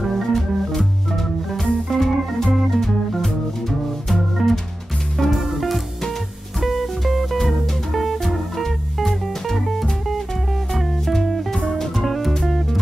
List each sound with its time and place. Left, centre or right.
0.0 s organ: centre
0.7 s music: centre
2.7 s organ: centre
4.1 s music: centre
5.4 s music: centre